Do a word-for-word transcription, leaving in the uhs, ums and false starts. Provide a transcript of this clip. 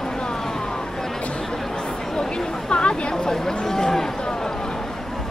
我给你八点走出去的。